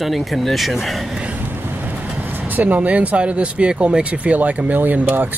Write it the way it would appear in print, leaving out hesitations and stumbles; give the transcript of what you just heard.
Stunning condition. Sitting on the inside of this vehicle makes you feel like a million bucks.